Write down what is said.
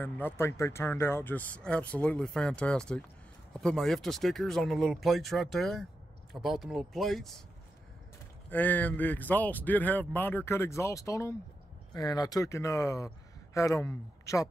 And I think they turned out just absolutely fantastic. I put my IFTA stickers on the little plates right there. I bought them little plates. And the exhaust did have miter cut exhaust on them. And I took and had them chop.